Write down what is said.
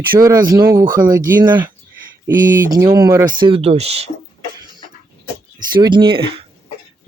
Вчора знову холодина і днем моросив дощ. Сьогодні.